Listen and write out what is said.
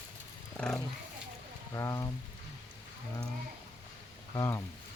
Ram Ram Ram Ram.